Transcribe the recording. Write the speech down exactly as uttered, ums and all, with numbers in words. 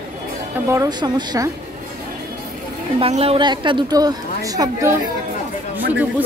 একটা বড় সমস্যা। বাংলা ওরা একটা দুটো শব্দ শুধু।